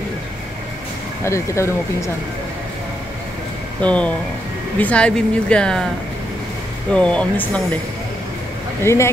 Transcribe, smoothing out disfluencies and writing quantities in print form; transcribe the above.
Aduh, kita udah mau pingsan. Tuh, bisa high beam juga. Tuh, omnya senang deh. Jadi ini.